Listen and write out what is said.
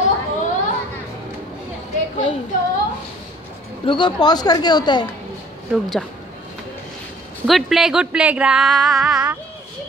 रुको, पॉज करके होता है। रुक जा। Good play, good play ग्रा।